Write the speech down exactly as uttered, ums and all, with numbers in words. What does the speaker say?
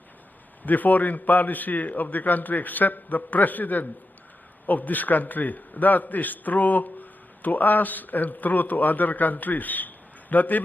the foreign policy of the country except the president of this country. That is true to us and true to other countries. Not even